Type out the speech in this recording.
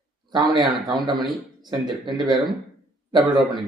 காமெடியான கவுண்டமணி, செந்தில் ரெண்டு பேரும் double role பண்ணியிருக்காங்க.